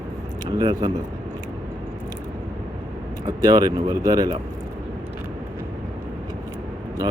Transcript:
നല്ല രസമുണ്ട്. അത്യാ പറയുന്നു, വെറുതെ അറിയില്ല.